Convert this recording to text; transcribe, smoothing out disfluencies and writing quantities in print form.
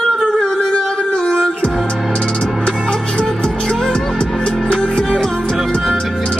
Real nigga, I trap, I trap, I trap. You came off the map.